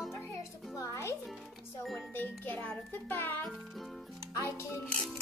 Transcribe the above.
Their hair supplies, so when they get out of the bath, I can.